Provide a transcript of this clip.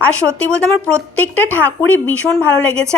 আর সত্যি বলতে আমার প্রত্যেকটা ঠাকুরই ভীষণ ভালো লেগেছে।